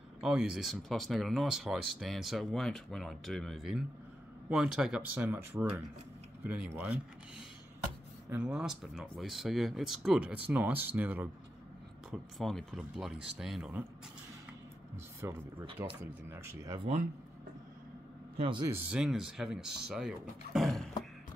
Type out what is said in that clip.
I'll use this, and plus now I've got a nice high stand, so it won't, when I do move in, won't take up so much room. But anyway, and last but not least, so yeah, it's good. It's nice now that I've finally put a bloody stand on it. I felt a bit ripped off that it didn't actually have one. How's this? Zing is having a sale.